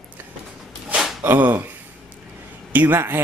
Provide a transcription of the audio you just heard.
You might